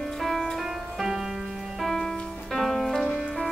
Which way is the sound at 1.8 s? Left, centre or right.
Centre.